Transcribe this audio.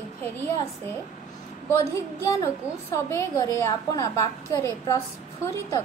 ଫେରିଆସେ, ବୋଧିଜ୍ଞାନକୁ ସବେଗରେ ଆପଣା ବାକ୍ୟରେ ପ୍ରସ୍ଫୁରିତ।